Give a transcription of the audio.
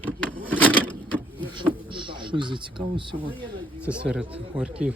Якщо щось зацікавилося, це серед огірків.